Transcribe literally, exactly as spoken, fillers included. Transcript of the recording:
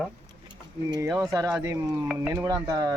ఏమో సార్, అది మ్, నేను కూడా అంత.